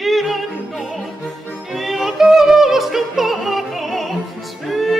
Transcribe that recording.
Tiranno, io t'ho scampato.